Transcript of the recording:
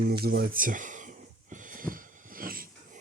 Називається.